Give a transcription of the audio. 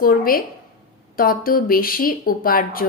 করবে তত বেশি উপার্জন।